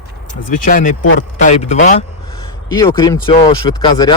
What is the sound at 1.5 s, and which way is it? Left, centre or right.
Speech, centre.